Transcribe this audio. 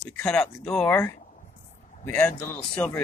We cut out the door. We added the little silver